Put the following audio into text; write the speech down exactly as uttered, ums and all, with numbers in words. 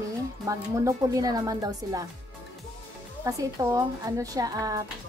Mag-Monopoly na naman daw sila. Kasi ito, ano siya, at